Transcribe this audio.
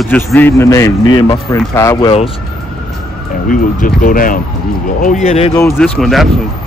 Just reading the names, me and my friend Ty Wells, and we would just go down and we would go, oh yeah, there goes this one, that one.